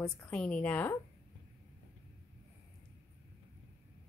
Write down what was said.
Was cleaning up.